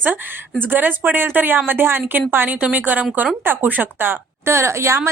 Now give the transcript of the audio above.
गरज पडेल तर यामध्ये आणखीन पाणी तुम्ही गरम करून टाकू शकता. तर यामध्ये.